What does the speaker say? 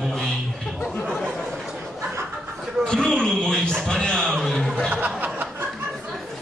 Mój. Królu mój wspaniały.